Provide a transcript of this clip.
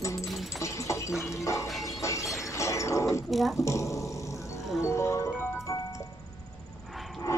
Yeah.